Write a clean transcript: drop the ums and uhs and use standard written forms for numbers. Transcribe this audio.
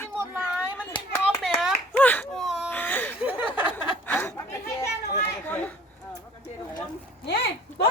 กินหมดเลยมันเป็นพร้อมแหมโอ้ย นี่